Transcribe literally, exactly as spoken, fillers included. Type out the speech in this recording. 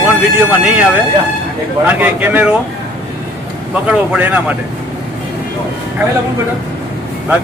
Phone વિડીયોમાં નહીં આવે, કારણ કે કેમેરો પકડવો પડે એના માટે. બાકી.